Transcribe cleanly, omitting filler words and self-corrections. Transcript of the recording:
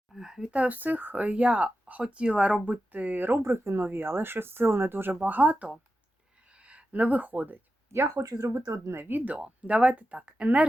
Вітаю всіх. Я хотіла робити рубрики нові, але щось сил не дуже багато. Не виходить. Я хочу зробити одне відео. Давайте так. Енергія.